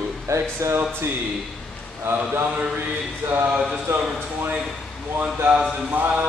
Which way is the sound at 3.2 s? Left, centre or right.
Right.